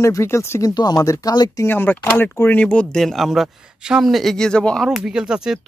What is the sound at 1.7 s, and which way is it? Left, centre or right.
Speech, left.